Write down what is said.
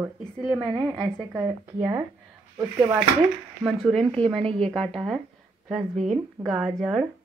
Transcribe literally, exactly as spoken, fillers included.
इसीलिए मैंने ऐसे कर किया है। उसके बाद फिर मंचूरियन के लिए मैंने ये काटा है, फ्रेशबीन, गाजर।